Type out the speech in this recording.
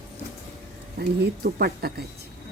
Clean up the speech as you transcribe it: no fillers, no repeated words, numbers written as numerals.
आणि ही तुपात टाकायची.